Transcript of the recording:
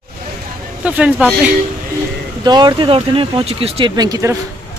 तो फ्रेंड्स बाप रे, दौड़ते दौड़ते मैं पहुंच चुकी हूँ स्टेट बैंक की तरफ।